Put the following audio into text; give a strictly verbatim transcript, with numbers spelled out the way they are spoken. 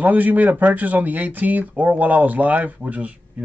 Long as you made a purchase on the eighteenth or while I was live, which was, you